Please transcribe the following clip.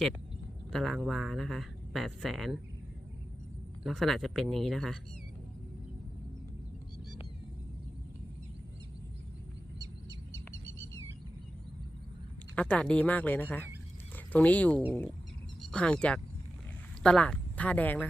7 ตารางวานะคะ800,000ลักษณะจะเป็นอย่างนี้นะคะ อากาศดีมากเลยนะคะ ตรงนี้อยู่ ห่างจาก ตลาดท่าแดงนะคะ